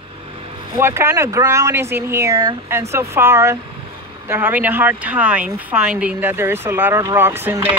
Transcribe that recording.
What kind of ground is in here? And so far, they're having a hard time finding that there is a lot of rocks in there.